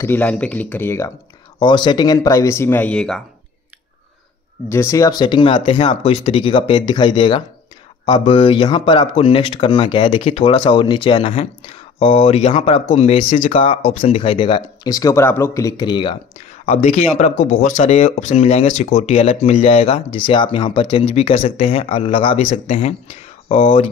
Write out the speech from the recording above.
3 line पे click करिएगा और setting and privacy में आइएगा। जैसे ही आप सेटिंग में आते हैं आपको इस तरीके का पेज दिखाई देगा। अब यहाँ पर आपको नेक्स्ट करना क्या है, देखिए थोड़ा सा और नीचे आना है और यहाँ पर आपको मैसेज का ऑप्शन दिखाई देगा, इसके ऊपर आप लोग क्लिक करिएगा। अब देखिए यहाँ पर आपको बहुत सारे ऑप्शन मिल जाएंगे। सिक्योरिटी अलर्ट मिल जाएगा जिसे आप यहाँ पर चेंज भी कर सकते हैं और लगा भी सकते हैं। और